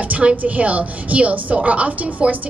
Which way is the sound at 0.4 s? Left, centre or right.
Right.